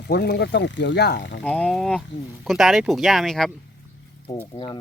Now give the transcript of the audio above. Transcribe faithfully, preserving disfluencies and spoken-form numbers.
ฝนมันก็ต้องเกี่ยวหญ้าครับ อ๋อ อืม คุณตาได้ปลูกหญ้าไหมครับ ปลูกงาน